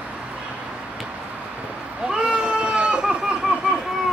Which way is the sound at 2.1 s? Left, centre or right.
Centre.